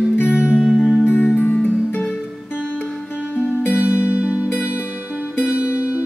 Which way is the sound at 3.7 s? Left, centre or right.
Right.